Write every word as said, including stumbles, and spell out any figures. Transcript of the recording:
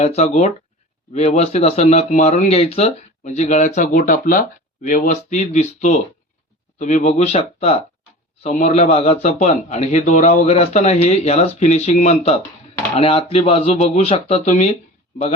गळ्याचा गोट व्यवस्थित असं नख मारून घ्यायचं, म्हणजे गळ्याचा गोट आपला व्यवस्थित दिसतो. तुम्ही बघू शकता समोरल्या भागाचं पण. आणि हे दोरा वगैरे असताना हे यालाच फिनिशिंग म्हणतात. आणि आतली बाजू बघू शकता तुम्ही. बघा.